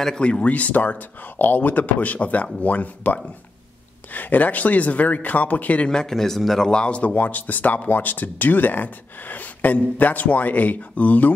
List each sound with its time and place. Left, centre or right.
0.2 s speech: left
5.9 s a man's voice: centre
6.7 s speech: left